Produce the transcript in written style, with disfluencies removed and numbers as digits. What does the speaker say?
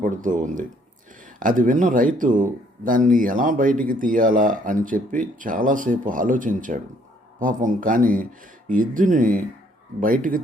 పడుతూ ఉంది. అది విన్న రైతు దాన్ని ఎలా బయటికి తీయాలా అని చెప్పి చాలాసేపు ఆలోచించాడు పాపం. కానీ ఎద్దుని బయటికి.